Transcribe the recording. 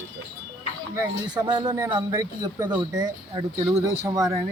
ఈ సమయంలో నేను అందరికీ చెప్పేది ఒకటే, అటు తెలుగుదేశం వారని.